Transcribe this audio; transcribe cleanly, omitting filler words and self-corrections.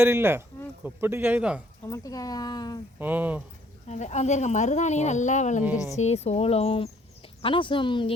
இல்லை, கொப்பட்டிக்காய் தான். கொமட்டிக்காயா? அந்த இருக்க மருதாணியும் நல்லா வளர்ந்துருச்சு. சோளம். ஆனால்.